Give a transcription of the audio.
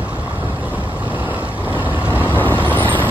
(no speech)